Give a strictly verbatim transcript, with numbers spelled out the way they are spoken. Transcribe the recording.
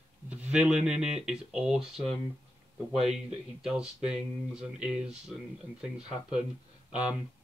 The villain in it is awesome. The way that he does things and is and, and things happen. Um,